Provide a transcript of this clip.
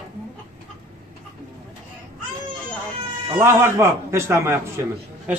الله أكبر. هێشتا مایە خوشێ من.